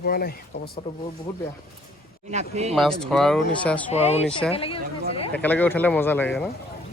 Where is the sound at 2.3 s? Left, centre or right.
Centre.